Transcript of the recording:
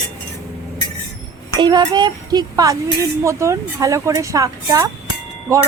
এইভাবে ঠিক 5 মিনিট মতন ভালো করে শাকটা গরম।